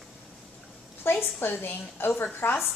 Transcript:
Place clothing over crossed